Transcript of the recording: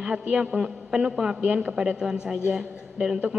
Hati yang penuh pengabdian kepada Tuhan saja dan untuk.